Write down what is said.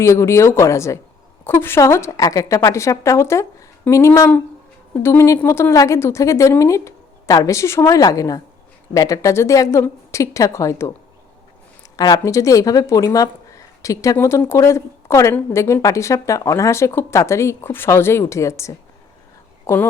ঘুরিয়ে ঘুরিয়েও করা যায়। খুব সহজ। এক একটা পাটিসাপটা হতে মিনিমাম 2 মিনিট মতন লাগে, 2 থেকে 1.5 মিনিট, তার বেশি সময় লাগে না, ব্যাটারটা যদি একদম ঠিকঠাক হয় তো। আর আপনি যদি এইভাবে পরিমাপ ঠিকঠাক মতন করে করেন, দেখবেন পাটিসাপটা অনায়াসে খুব তাড়াতাড়ি খুব সহজেই উঠে যাচ্ছে। কোনো